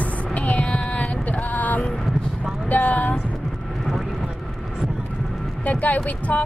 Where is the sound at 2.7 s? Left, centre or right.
Left.